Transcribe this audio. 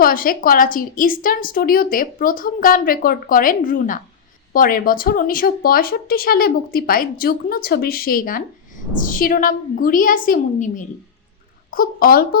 বয়সে করাচির ইস্টার্ন স্টুডিওতে প্রথম গান রেকর্ড করেন রুনা। পরের বছর 1965 সালে মুক্তি পায় জুগনু ছবির সেই গান, শিরোনাম গুড়িয়া সি মুন্নি মেরি। খুব অল্প।